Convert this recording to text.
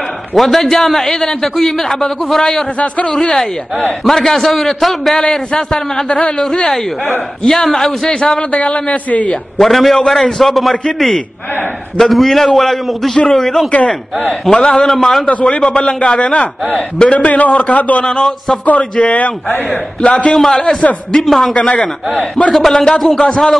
Wadda Jaamac ciidan inta ku yimid xabada ku furaayo, rasaas kor u ridaaya. Markaasuu yidhi: "Tol beelay, rasaastaan mancadarrada loo ridaayo yaa macawisay Shabaab la dagaalamee siiya." Warnamiyow, garahisooba markidhii dadweynaga walaagi Muqdisho roogi dhon ka hen, madaxdana maalintaas waliba ballan qaadeena berebe inoo horkaha doonaanoo saf ka hor jeeyan, laakiin maal asaf dib mahankanagana. Marka ballanqaadkunkaas hada.